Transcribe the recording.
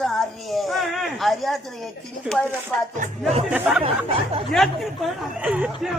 ஆடுறியே, அரியாத்துல எத்தனை பயிரை பார்த்து. எத்தனை பயிர்?